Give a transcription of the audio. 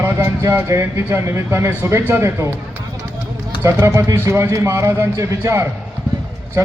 महाराजांच्या जयंतीच्या निमित्ताने शुभेच्छा देतो. छत्रपती शिवाजी महाराजांचे विचार.